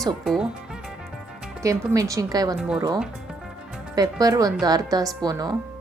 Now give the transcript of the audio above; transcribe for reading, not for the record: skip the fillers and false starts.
ಸೊಪ್ಪು, ಕೆಂಪು ಮೆಣಸಿನ್ಕಾಯಿ ಒಂದು 3, ಪೆಪ್ಪರ್ ಒಂದು ಅರ್ಧ ಸ್ಪೂನು.